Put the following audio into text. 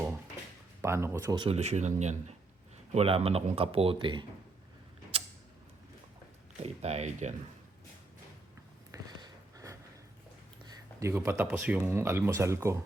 Paano ko sosolusyonan yan? Wala man akong kapote. Tayo tayo dyan. Di ko pa tapos yung almusal ko.